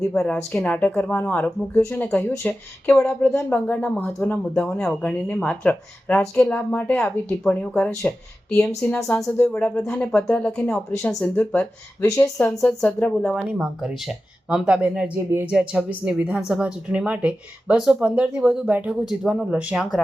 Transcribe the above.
પર રાજકીય નાટક કરવાનો આરોપ મૂક્યો છે અને કહ્યું છે કે વડાપ્રધાન બંગાળના મહત્વના મુદ્દાઓને અવગણીને માત્ર રાજકીય લાભ માટે આવી ટિપ્પણીઓ કરે છે. ટીએમસીના સાંસદોએ વડાપ્રધાનને પત્ર લખીને ઓપરેશન સિંદૂર પર વિશેષ સંસદ સત્ર બોલાવવાની માંગ કરી છે. મમતા બેનર્જીએ 2026ની વિધાનસભા ચૂંટણી માટે 215થી વધુ બેઠકો જીતવાનો લક્ષ્યાંક.